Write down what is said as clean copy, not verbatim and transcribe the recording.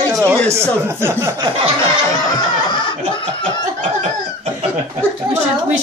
Me or something. We should.